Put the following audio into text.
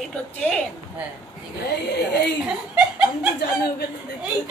এটা চেন। হ্যাঁ, এই আমি তো জানি ওখানে।